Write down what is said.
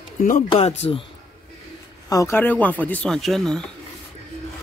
E no bad o. I go carry one for this one join am.